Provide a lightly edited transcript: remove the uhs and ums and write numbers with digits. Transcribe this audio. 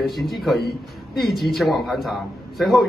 形迹可疑，立即前往盘查。随后。